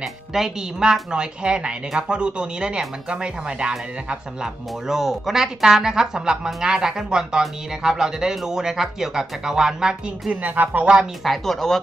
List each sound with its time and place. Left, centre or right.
0.3 s speech: centre
4.8 s speech: centre
10.4 s speech: right
11.2 s speech: centre